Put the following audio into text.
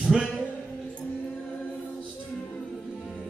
Trails.